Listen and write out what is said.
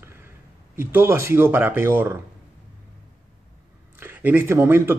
Y todo ha sido para peor. En este momento.